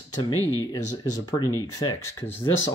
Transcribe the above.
To me, is a pretty neat fix, because this